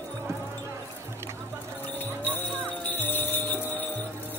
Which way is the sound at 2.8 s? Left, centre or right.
Left.